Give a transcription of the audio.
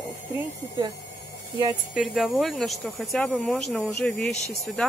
В принципе, я теперь довольна, что хотя бы можно уже вещи сюда.